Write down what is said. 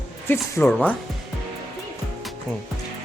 Fifth floor ma?